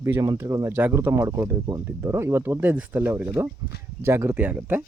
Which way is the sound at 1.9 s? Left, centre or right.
Right.